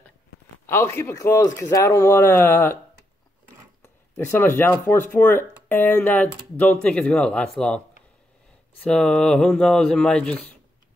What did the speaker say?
I'll keep it closed because I don't want to. There's so much downforce for it, and I don't think it's going to last long. So who knows? It might just.